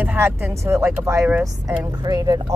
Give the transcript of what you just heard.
They've hacked into it like a virus and created